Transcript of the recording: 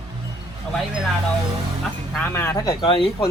เอาไว้เวลาเรารับสินค้ามา ถ้าเกิดกรณีที่คน